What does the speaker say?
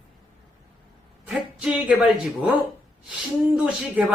택지개발지구, 신도시개발.